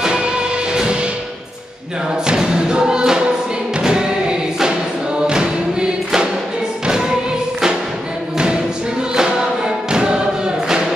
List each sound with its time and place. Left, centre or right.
0.0 s music: centre
2.2 s music: centre
3.8 s choir: centre
5.2 s music: centre
9.8 s music: right